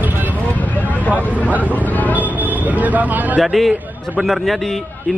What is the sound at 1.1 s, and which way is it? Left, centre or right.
Speech, right.